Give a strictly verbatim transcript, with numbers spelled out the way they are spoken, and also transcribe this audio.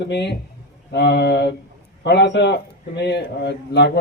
तुम्ही अं, फळाचं तुम्ही अं, लागवड.